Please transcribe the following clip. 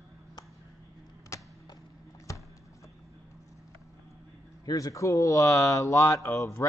Here's a cool lot of